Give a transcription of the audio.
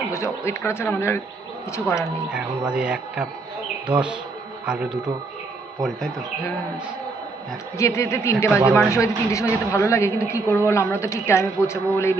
বসে ওয়েট করা ছাড়া আমাদের আর কিছু করার নেই। এখন বাজে 1:10, আসবে 2টো পরে, তাই তো? হুম। যেতে যেতে 3টে বাজে। মানুষের বাড়িতে 3টের সময় যেতে ভালো লাগে, কিন্তু কী করবো বলো, আমরা তো ঠিক টাইমে পৌঁছাবো বলেই।